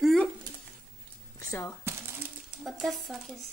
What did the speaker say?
So. What the fuck is